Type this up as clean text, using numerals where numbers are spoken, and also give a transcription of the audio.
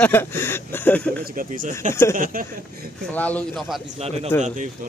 Bono juga bisa. Selalu inovatif. Selalu inovatif.